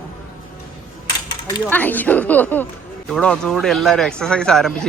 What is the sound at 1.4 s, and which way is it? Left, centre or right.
Speech, centre.